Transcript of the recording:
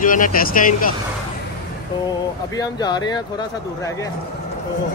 जो है ना टेस्ट है इनका। तो अभी हम जा रहे हैं, थोड़ा सा दूर रह गया तो।